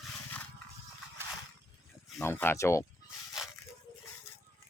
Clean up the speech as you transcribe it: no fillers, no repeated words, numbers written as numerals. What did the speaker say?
น้องพาโชค